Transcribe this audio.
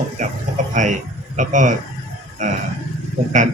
จากอุทกภัย แล้วก็ องค์การ